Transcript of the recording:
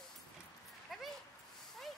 Kom her. Hey.